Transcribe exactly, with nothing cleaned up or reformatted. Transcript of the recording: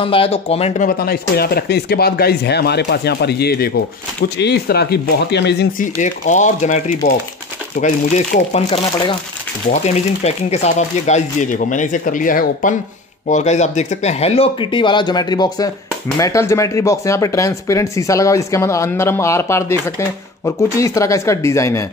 आए तो कमेंट में बताना। इसको यहाँ पे रखते हैं। इसके बाद गाइज है हमारे पास यहाँ पर ये देखो कुछ इस तरह की बहुत ही अमेजिंग सी एक और ज्योमेट्री बॉक्स। तो गाइज मुझे इसको ओपन करना पड़ेगा। बहुत ही अमेजिंग पैकिंग के साथ आती है गाइज। ये देखो मैंने इसे कर लिया है ओपन और गाइज आप देख सकते हैं हेलो किटी वाला ज्योमेट्री बॉक्स है, metal geometry box है। यहाँ पे ट्रांसपेरेंट शीशा लगा हुआ है जिसके अंदर हम आर पार देख सकते हैं और कुछ इस तरह का इसका डिजाइन है।